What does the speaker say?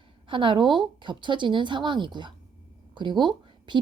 하나로 겹쳐지는 상황이고요. 그리고